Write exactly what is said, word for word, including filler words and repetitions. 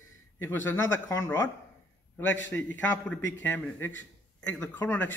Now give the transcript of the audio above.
If it was another conrod, well actually, you can't put a big cam in it. Actually, the conrod actually.